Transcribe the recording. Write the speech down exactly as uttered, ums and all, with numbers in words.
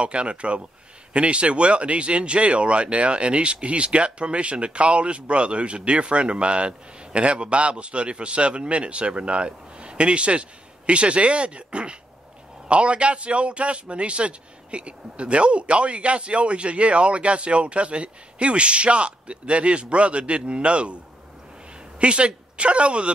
All kind of trouble. And he said, well, and he's in jail right now, and he's he's got permission to call his brother, who's a dear friend of mine, and have a Bible study for seven minutes every night. And he says, he says, Ed, all I got's the Old Testament. He said, he, the old, all you got's the Old. He said, yeah, all I got's the Old Testament. He, he was shocked that his brother didn't know. He said, turn over the